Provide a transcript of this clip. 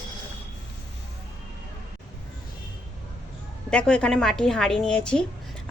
দেখো এখানে মাটির হাঁড়ি নিয়েছি।